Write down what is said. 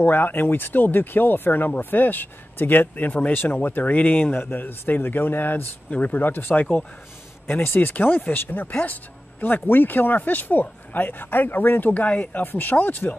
We're out, and we still do kill a fair number of fish to get information on what they're eating, the state of the gonads, the reproductive cycle. And they see us killing fish, and they're pissed. They're like, what are you killing our fish for? I ran into a guy from Charlottesville.